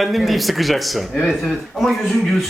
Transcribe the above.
Kendim deyip sıkacaksın. Evet. Ama yüzün gülsün.